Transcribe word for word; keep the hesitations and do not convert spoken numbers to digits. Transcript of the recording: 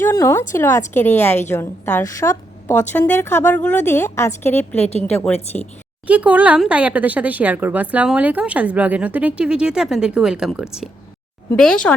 জন্য ছিল আজকের এই আয়োজন। তার সব পছন্দের খাবারগুলো দিয়ে আজকের এই প্লেটিংটা করেছি। কি করলাম তাই আপনাদের সাথে শেয়ার করবো। আসসালামু আলাইকুম, সাদিস ব্লগের নতুন একটি ভিডিওতে আপনাদেরকে welcome করছি। বেশ।